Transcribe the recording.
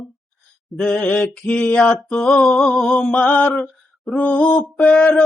দেখিয়া তোমার রূপের।